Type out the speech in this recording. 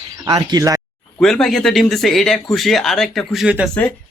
আর কি লাগে। কোয়েল পাখিতে ডিম দিছে, এটা এক খুশি। আর একটা খুশি হইতাছে।